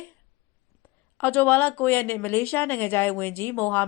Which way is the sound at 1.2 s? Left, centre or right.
Left.